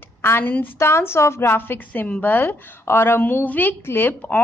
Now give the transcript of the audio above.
an instance of graphic symbol or a movie clip.